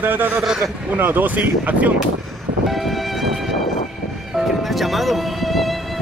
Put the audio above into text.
Otra, otra, otra. Una, dos y acción. ¿Por qué no me has llamado?